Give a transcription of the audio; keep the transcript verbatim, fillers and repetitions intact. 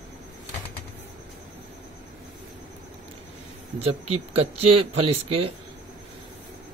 जबकि कच्चे फल इसके।